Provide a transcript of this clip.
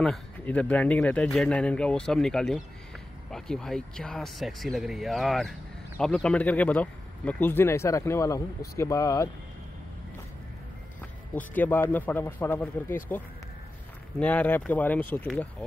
ना, इधर ब्रांडिंग रहता है Z99 का, वो सब निकाल दिया। बाकी भाई क्या सेक्सी लग रही है यार। आप लोग कमेंट करके बताओ। मैं कुछ दिन ऐसा रखने वाला हूँ, उसके बाद मैं फटाफट फटाफट करके इसको नया रैप के बारे में सोचूंगा।